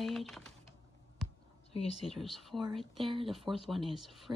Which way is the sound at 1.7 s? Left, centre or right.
Left.